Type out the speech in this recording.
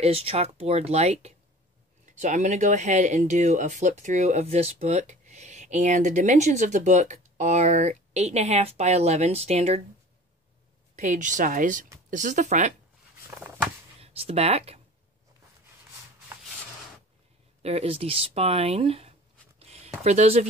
Is chalkboard-like. So I'm going to go ahead and do a flip through of this book. And the dimensions of the book are 8.5 by 11, standard page size. This is the front. It's the back. There is the spine. For those of